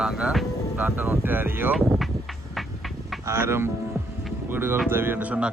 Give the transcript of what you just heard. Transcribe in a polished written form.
London Ontario. யாரும் வீடுகள் தேவை என்று சொன்னால்.